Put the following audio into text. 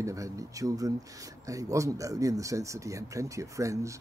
He never had any children. He wasn't lonely in the sense that he had plenty of friends.